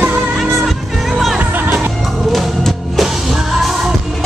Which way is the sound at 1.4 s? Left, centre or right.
Right.